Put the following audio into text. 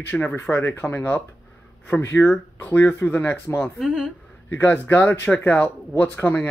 Each and every Friday coming up from here clear through the next month. You guys got to check out what's coming.